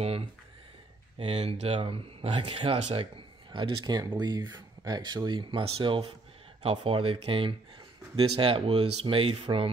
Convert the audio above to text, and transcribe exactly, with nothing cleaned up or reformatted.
them. And um, gosh, I, I just can't believe actually myself how far they've came. This hat was made from